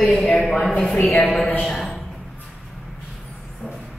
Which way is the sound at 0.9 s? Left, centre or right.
Left.